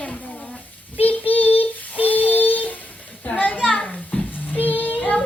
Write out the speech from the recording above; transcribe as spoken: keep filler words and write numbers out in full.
Beep, beep, beep. Beep.